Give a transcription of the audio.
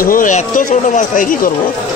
এত ছোট মাছ খাই কি করবো?